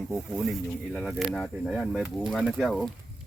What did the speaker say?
Kukunin yung ilalagay natin. Ayan, may bunga na siya oh.